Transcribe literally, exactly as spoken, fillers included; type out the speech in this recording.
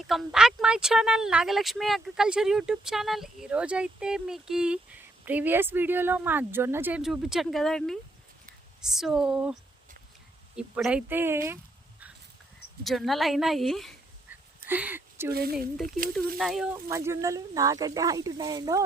Welcome back my channel Nagalakshmi Agriculture YouTube channel. ఈరోజు అయితే మీకు ప్రీవియస్ వీడియోలో మా జొన్న చేను చూపించాను కదండి. సో ఇప్పుడైతే జొన్నలు అయినాయి. చూడండి ఎంత క్యూట్గా ఉన్నాయో మా జొన్నలు, నాకంటే హైట్ ఉన్నాయండో.